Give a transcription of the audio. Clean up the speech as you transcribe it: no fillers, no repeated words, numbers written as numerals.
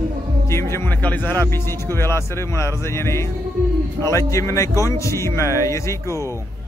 Tím, že mu nechali zahrát písničku, vyhlásili mu narozeniny, ale tím nekončíme, Jiříku.